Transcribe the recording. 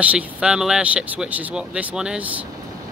Especially thermal airships, which is what this one is.